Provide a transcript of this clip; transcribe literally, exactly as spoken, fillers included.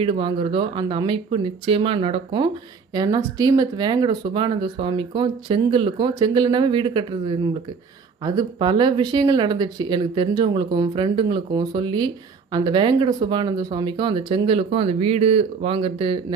வீடு வாங்குறதோ அந்த அமைப்பு நிச்சயமாக நடக்கும். ஏன்னா ஸ்ரீமத் வேங்கட சுபானந்த சுவாமிக்கும் செங்கலுக்கும், செங்கல்னாவே வீடு கட்டுறது நம்மளுக்கு, அது பல விஷயங்கள் நடந்துச்சு. எனக்கு தெரிஞ்சவங்களுக்கும் ஃப்ரெண்டுங்களுக்கும் சொல்லி அந்த வேங்கட சுபானந்த சுவாமிக்கும் அந்த செங்கலுக்கும் அந்த வீடு வாங்குறது.